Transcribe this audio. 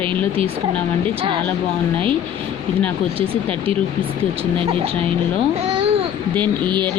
ట్రైన్లో తీసుకున్నామండి, చాలా బాగున్నాయి. ఇది నాకు వచ్చేసి 30 రూపీస్కి వచ్చిందండి ట్రైన్లో. Then year.